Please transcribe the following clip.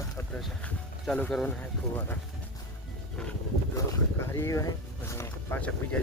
આપણે ચાલુ કરવાના છે ફુવારા. તો જો કટકા હરી ગયા છે અને પાછા બીજા.